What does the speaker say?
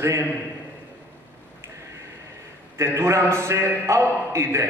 Teturam se, al ide.